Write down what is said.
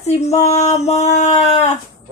Si Mama.